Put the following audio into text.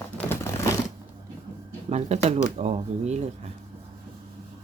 มันก็จะหลุดออกอย่างนี้เลยค่ะ